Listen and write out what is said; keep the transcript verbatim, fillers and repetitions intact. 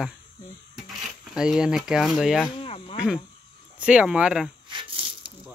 Ahí viene quedando ya. Sí, amarra. Sí, amarra.